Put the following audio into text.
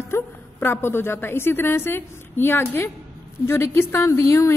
प्राप्त हो जाता है। इसी तरह से ये आगे जो रेगिस्तान दिए हुए।